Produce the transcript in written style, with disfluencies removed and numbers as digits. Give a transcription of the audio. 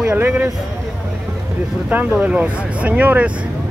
Muy alegres, disfrutando de los señores.